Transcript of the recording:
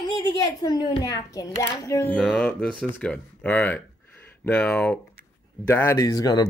I need to get some new napkins after this. No, this is good. All right. Now, Daddy's going to